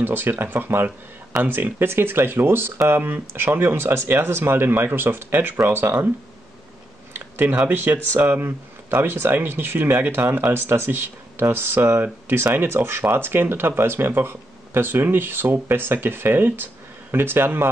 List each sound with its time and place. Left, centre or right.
0.0 s speech: right
7.2 s speech: right